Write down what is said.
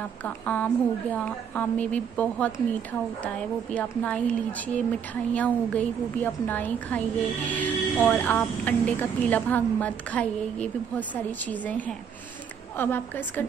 आपका आम हो गया, आम में भी बहुत मीठा होता है, वो भी आप ना ही लीजिए। मिठाइयाँ हो गई, वो भी आप ना ही खाइए। और आप अंडे का पीला भाग मत खाइए, ये भी बहुत सारी चीज़ें हैं। अब आपका इसका।